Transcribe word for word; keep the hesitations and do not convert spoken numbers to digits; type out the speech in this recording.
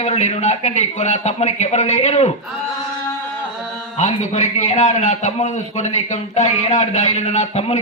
ఎవరు లేరు, నాకంటే ఎక్కువ నా తమ్మునికి ఎవరు లేరు. అందుకొరకు ఏనాడు నా తమ్మును చూసుకొని ఇక్కడ ఉంటా, ఏనాడు దాయిలను నా తమ్ముని.